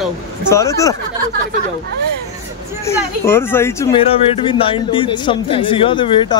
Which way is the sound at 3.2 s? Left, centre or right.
Centre.